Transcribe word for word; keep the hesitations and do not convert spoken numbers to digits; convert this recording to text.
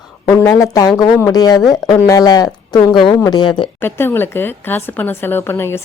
உன்னால் தாங்கவும் முடியாது, உன்னால் தூங்கவும் முடியாது. பெற்றவங்களுக்கு காசு பணம் செலவு பண்ண.